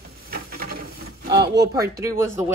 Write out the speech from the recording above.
Well, part 3 was the